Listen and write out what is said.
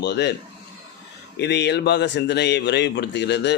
போது இது இயல்பாக சிந்தனையை விரைவுபடுத்துகிறது.